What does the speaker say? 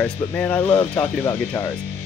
But man, I love talking about guitars.